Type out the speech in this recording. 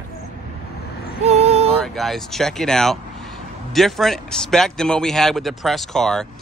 All right, guys, check it out. Different spec than what we had with the press car.